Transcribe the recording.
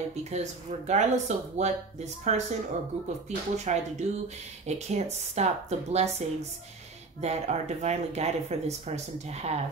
Because regardless of what this person or group of people try to do, it can't stop the blessings that are divinely guided for this person to have.